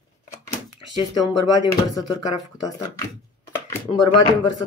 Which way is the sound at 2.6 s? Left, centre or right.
Centre.